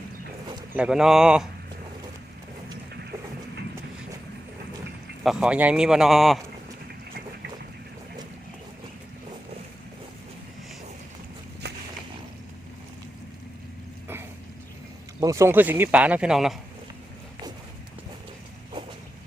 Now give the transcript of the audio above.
ได้ปะนอ ปลาขอใหญ่มีปะนอ เบิ่งทรงคือสิมีปลาเนาะพี่น้องเนาะ